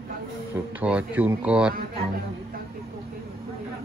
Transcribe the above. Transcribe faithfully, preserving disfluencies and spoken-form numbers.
សូត្រធម៌ជូនគាត់។